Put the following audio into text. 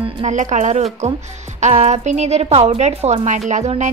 നല്ല കളർ വെക്കും. പിന്നെ ഇതൊരു പൗഡേർഡ് ഫോർമാറ്റില്ല, അതുകൊണ്ട്.